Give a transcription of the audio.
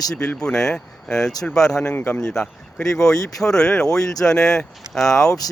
51분에 출발하는 겁니다. 그리고 이 표를 5일 전에 9시